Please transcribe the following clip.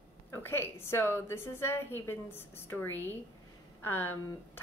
Okay, so this is a Havens Story.